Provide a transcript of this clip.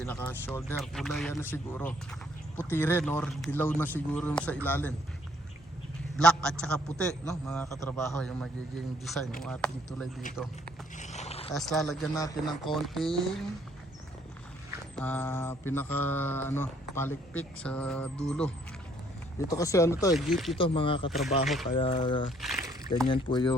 Pinaka shoulder, kulay ano siguro, puti rin or dilaw na siguro yung sa ilalim. Black at saka puti, no, mga katrabaho, yung magiging design ng ating tulay dito. Tapos lalagyan natin ng konting pinaka ano, palikpik sa dulo. Dito kasi ano to, eh, gate ito, mga katrabaho, kaya ganyan po yung